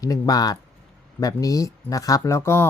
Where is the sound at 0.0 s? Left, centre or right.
Left.